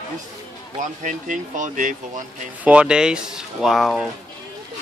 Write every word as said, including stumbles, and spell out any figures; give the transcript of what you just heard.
This one painting, four day for one painting. Four days. Wow.